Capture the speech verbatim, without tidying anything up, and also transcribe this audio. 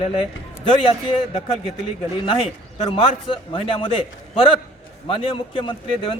आहे. जर याची दखल घेतली गेली नाही तर मार्च महिन्यामध्ये परत माननीय मुख्यमंत्री देवेंद्र.